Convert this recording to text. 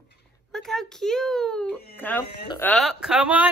Look how cute. Come on.